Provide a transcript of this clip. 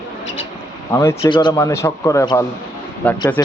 আমি ইচ্ছে করে মানে শখ করে ফাল রাখতেছি।